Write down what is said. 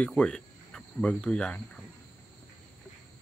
คุยครับ เบิ่งตัวอย่างครับ